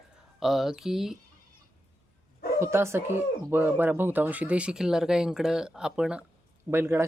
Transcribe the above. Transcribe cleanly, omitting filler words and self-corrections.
की होतं असं की बरं बहुतांशी देशी खिल्लार गायींकडं आपण बैलगाडा.